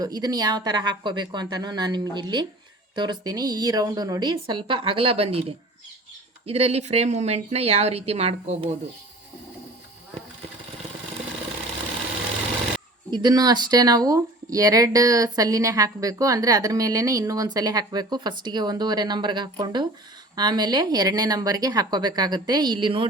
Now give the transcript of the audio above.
ಇದನ್ನು ಯಾವ ಥರ ಹಾಕ್ಕೋಬೇಕು ಅಂತಲೂ ನಾನು ನಿಮಗೆ ಇಲ್ಲಿ ತೋರಿಸ್ತೀನಿ. ಈ ರೌಂಡು ನೋಡಿ ಸ್ವಲ್ಪ ಅಗಲ ಬಂದಿದೆ. ಇದರಲ್ಲಿ ಫ್ರೇಮ್ ಮೂಮೆಂಟ್ನ ಯಾವ ರೀತಿ ಮಾಡ್ಕೋಬೋದು. ಇದನ್ನು ಅಷ್ಟೇ ನಾವು ಎರಡು ಸಲಿನೇ ಹಾಕಬೇಕು. ಅಂದರೆ ಅದ್ರ ಮೇಲೇ ಇನ್ನೂ ಒಂದು ಸಲ ಹಾಕಬೇಕು. ಫಸ್ಟಿಗೆ 1.5 ನಂಬರ್ಗೆ ಹಾಕ್ಕೊಂಡು ಆಮೇಲೆ ಎರಡನೇ ನಂಬರ್ಗೆ ಹಾಕ್ಕೋಬೇಕಾಗುತ್ತೆ. ಇಲ್ಲಿ ನೋಡಿ.